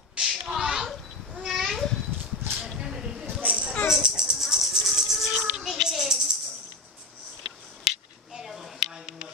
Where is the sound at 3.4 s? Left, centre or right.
Right.